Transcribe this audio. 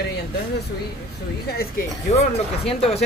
Y entonces su hija, es que yo lo que siento, o sea,